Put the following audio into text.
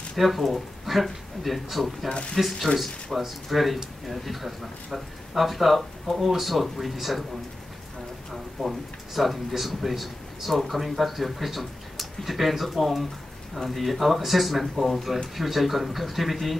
Therefore, this choice was very difficult one. But after all thought, we decided on starting this operation. So coming back to your question, it depends on our assessment of future economic activity.